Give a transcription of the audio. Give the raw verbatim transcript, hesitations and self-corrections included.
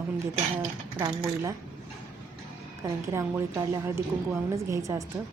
वाहून घेते ह्या रांगोळीला, कारण की रांगोळी काढल्या हळदी कुंकू वाहूनच घ्यायचं असतं.